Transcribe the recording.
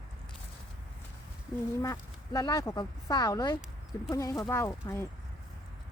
นี่หิมะละลายเขาก็ฟ้าวเลยจนพ่อใหญ่เขาเว้าให้